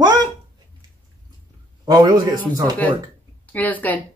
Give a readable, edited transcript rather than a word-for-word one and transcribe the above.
What? Oh, we always get sweet and sour pork. It is good.